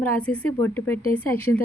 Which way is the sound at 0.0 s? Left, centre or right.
Centre.